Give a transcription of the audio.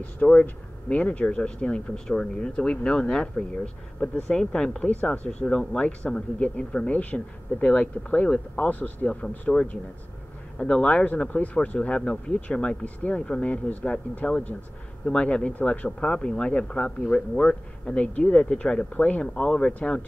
Storage managers are stealing from storage units, and we've known that for years. But at the same time, police officers who don't like someone, who get information that they like to play with, also steal from storage units. And the liars in the police force who have no future might be stealing from a man who's got intelligence, who might have intellectual property, who might have copywritten work, and they do that to try to play him all over town.